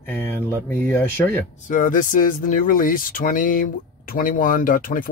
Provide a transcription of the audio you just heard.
And let me show you. So this is the new release, 2021.24.